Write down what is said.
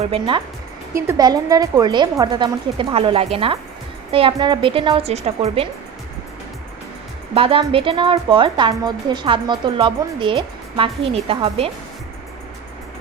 করবেন না, কিন্তু ব্লেন্ডারে করলে ভর্তা তেমন খেতে ভালো লাগে না, তাই আপনারা বেটে নেওয়ার চেষ্টা করবেন। বাদাম বেটে নেওয়ার পর তার মধ্যে স্বাদ মতো লবণ দিয়ে মাখিয়ে নিতে হবে।